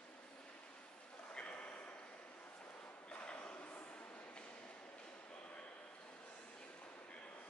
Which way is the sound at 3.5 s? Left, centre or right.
Left.